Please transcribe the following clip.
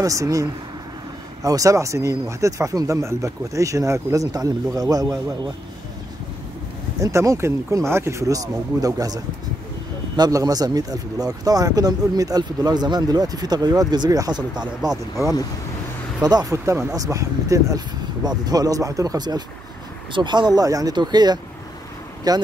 5 سنين أو 7 سنين وهتدفع فيهم دم قلبك وتعيش هناك ولازم تعلم اللغة و و و و. انت ممكن يكون معاك الفلوس موجودة وجاهزة، مبلغ مثلا 100,000 دولار. طبعا كنا بنقول 100,000 دولار زمان، دلوقتي في تغيرات جذرية حصلت على بعض البرامج فضعفوا الثمن، أصبح 200,000 في بعض الدول، أصبح 250,000. سبحان الله، يعني تركيا كان.